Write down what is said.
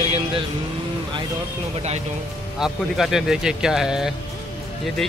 के अंदर I don't know but I don't. आपको दिखाते हैं, देखिए क्या है ये।